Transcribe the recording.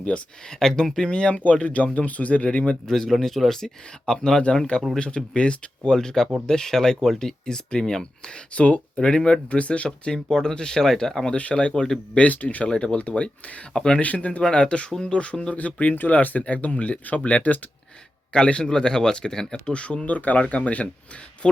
বিয়ার্স, একদম প্রিমিয়াম কোয়ালিটির জমজম সুইজের রেডিমেড ড্রেসগুলো নিয়ে চলে আসছি। আপনারা জানেন কাপড় সবচেয়ে বেস্ট কোয়ালিটির কাপড় দেয়, সেলাই quality is premium. So readymade ড্রেসের সবচেয়ে ইম্পর্টেন্ট হচ্ছে সেলাইটা। আমাদের সেলাই কোয়ালিটি বেস্ট ইনশাল্লাহ, এটা বলতে পারি। আপনারা নিশ্চিন্তে নিতে পারেন। আর এত সুন্দর সুন্দর কিছু প্রিন্ট চলে আসছেন, একদম সব লেটেস্ট কালেকশনগুলো দেখাবো আজকে। দেখেন এত সুন্দর কালার কম্বিনেশন, ফুল।